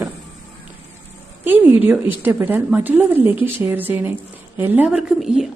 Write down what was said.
ഈ വീഡിയോ ഇഷ്ടപ്പെട്ടാൽ മറ്റുള്ളവരിലേക്ക് ഷെയർ ചെയ്യണേ. എല്ലാവർക്കും ഈ